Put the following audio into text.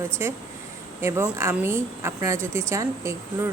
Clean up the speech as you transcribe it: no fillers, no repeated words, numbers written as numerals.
হয়েছে। এবং আপনারা যদি চান এগুলো।